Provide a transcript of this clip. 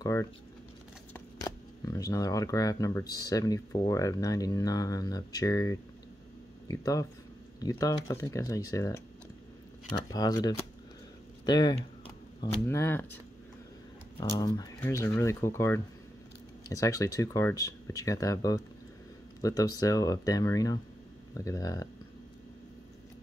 Card. And there's another autograph, numbered 74 out of 99 of Jared Uthoff. Uthoff, I think that's how you say that. Not positive. There on that. Here's a really cool card. It's actually two cards, but you got to have both. Lithocell of Dan Marino. Look at that.